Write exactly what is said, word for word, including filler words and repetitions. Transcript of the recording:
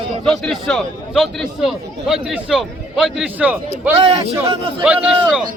চৌত্রিশশো, চৌত্রিশশো, পঁয়ত্রিশশো, পঁয়ত্রিশশো, পঁয়ত্রিশশো, পঁয়ত্রিশশো।